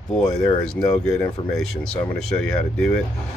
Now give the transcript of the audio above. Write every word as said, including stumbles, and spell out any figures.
Boy, there is no good information. So I'm gonna show you how to do it.